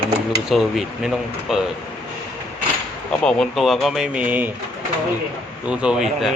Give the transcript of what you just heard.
มีรู service ไม่ต้องเปิด เขาบอกบนตัวก็ไม่มี รู service อะ